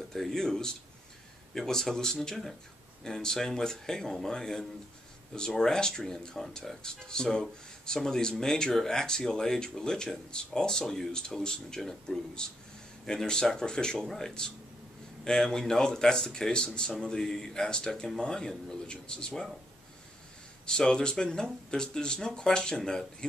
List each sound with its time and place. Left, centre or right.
0.1 s speech: centre
20.6 s speech: centre